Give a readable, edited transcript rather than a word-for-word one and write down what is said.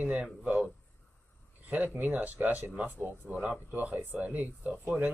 למיניהם ועוד. כחלק מן ההשקעה של MathWorks בעולם הפיתוח הישראלי, הצטרפו אלינו.